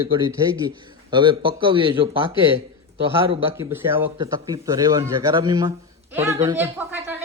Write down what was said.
કડી થઈ ગઈ. હવે પકવીએ, જો પાકે તો સારું, બાકી પછી આ વખતે તકલીફ તો રહેવાની છે કરામીમાં થોડી ઘણી. બે ખોખા તો.